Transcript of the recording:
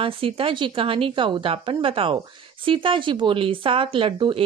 सीता जी कहानी का उद्यापन बताओ। सीता जी बोली, 7 लड्डू।